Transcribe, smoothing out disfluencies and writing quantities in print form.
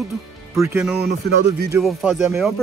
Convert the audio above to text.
Porque no final do vídeo eu vou fazer a mesma